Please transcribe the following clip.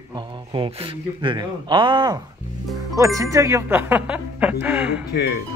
아, 그럼 이게 네네. 보면 아, 와, 진짜 귀엽다. 여기 이렇게.